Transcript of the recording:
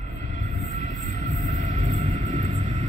(no speech)